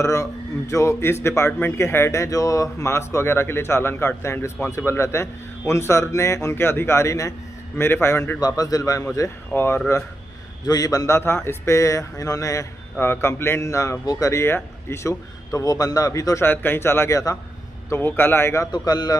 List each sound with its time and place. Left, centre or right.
0.0 s a man's voice: left
8.4 s a man's voice: left
9.5 s a man's voice: left
10.7 s a man's voice: left
11.1 s speech: left
13.0 s a man's voice: left
15.5 s a man's voice: left
16.4 s a man's voice: left
18.7 s a man's voice: left